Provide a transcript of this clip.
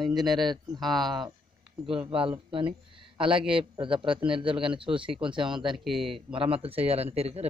Engineer వాళ్ళు కానీ అలాగే ప్రజాప్రతినిధులు కానీ చూసి కొంచెం దానికి మరమ్మతులు చేయాలని తిరిగి.